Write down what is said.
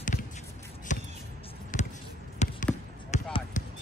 1-5.